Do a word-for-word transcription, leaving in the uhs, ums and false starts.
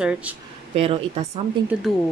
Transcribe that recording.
Pero it has something to do.